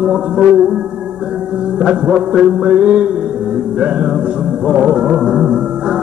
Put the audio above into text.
Once more, that's what they made me dancing for.